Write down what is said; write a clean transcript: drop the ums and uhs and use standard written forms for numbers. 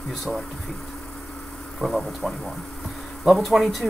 You select a feat for level 21. Level 22,